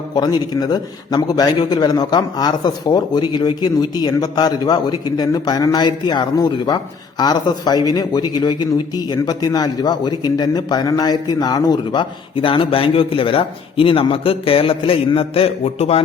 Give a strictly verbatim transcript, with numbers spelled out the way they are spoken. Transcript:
കുറഞ്ഞിരിക്കുന്നത്. നമുക്ക് ബാങ്കോക്കിൽ വില നോക്കാം. R S S four ഒരു കിലോയ്ക്ക് നൂറ്റി എൺപത്തി ആറ് രൂപ, ഒരു കിൻഡലിന് പതിനെണ്ണായിരത്തി അറുന്നൂറ് രൂപ. R S S ഫൈവിന് ഒരു കിലോയ്ക്ക് നൂറ്റി എൺപത്തിനാല് രൂപ, ഒരു കിൻഡലിന് പതിനെണ്ണായിരത്തി നാനൂറ് രൂപ. ഇതാണ് ബാങ്കോക്കിലെ വില. ഇനി നമുക്ക് കേരളത്തിലെ ഇന്നത്തെ ഒട്ടുപാൽ.